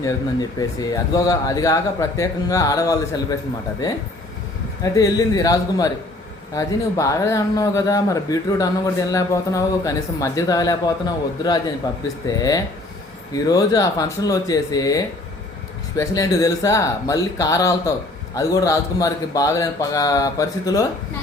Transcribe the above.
జరుగుతుందని చెప్పేసి. అది కాక ప్రత్యేకంగా ఆడవాళ్ళ సెలబ్రేషన్ అన్నమాట అది. అయితే వెళ్ళింది రాజకుమారి. రాజీ నువ్వు బాగా అన్నావు కదా, మరి బీట్రూట్ అన్నం కూడా తినలేకపోతున్నావు, కనీసం మజ్జిగ తాగలేకపోతున్నావు, వద్దు రాజీ అని పంపిస్తే ఈరోజు ఆ ఫంక్షన్లో వచ్చేసి స్పెషల్ ఏంటో తెలుసా, మళ్ళీ కారాలతో, అది కూడా రాజకుమారికి బాగలేని పరిస్థితిలో.